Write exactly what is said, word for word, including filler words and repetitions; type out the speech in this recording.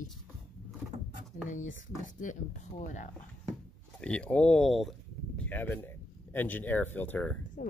And then you just lift it and pull it out. The old cabin engine air filter.